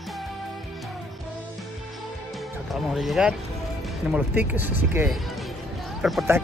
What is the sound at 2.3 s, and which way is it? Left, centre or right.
Speech, centre.